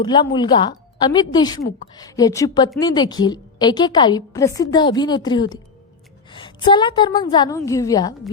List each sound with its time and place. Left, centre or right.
0.0 s a woman's voice: centre